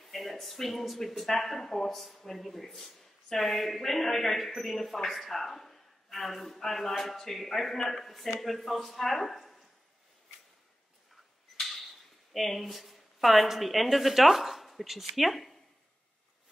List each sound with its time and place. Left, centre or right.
0.0 s speech: centre
11.5 s a sound: centre
12.3 s a woman's voice: centre